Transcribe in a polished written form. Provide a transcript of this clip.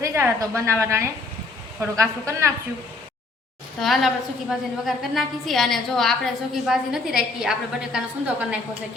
થઈ જાય તો બનાવવા ટાણે થોડુંક આસું કરી નાખશું. તો હાલ આપણે સૂકી ભાજીનો વઘાર કરી નાખી છીએ. અને જો આપણે સૂકી ભાજી નથી રાખી, આપણે બટેકાનો સુંદો કરી નાખ્યો છે.